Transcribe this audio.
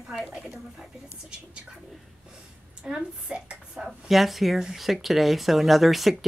Probably like another 5 minutes to change Connie. And I'm sick, so. Yes, here, sick today, so another sick day.